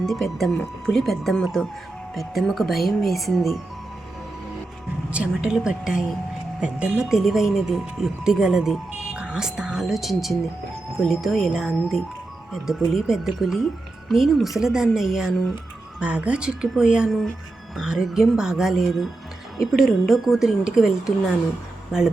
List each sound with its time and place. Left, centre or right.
0.0 s speech: centre
5.1 s speech: centre